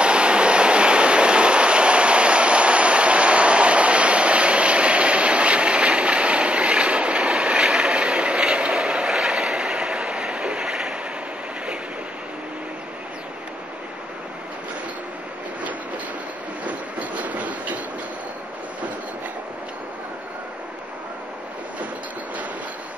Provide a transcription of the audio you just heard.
(no speech)